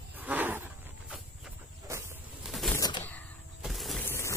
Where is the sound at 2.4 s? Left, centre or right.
Centre.